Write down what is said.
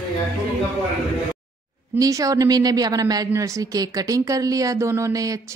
निशा और नमीन ने भी अपना marriage anniversary cake cutting कर लिया दोनों ने अच्छे।